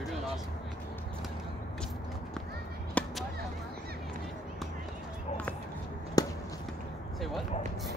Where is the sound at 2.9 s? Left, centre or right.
Centre.